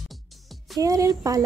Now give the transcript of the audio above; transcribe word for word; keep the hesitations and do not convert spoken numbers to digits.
হেয়ারের parlour.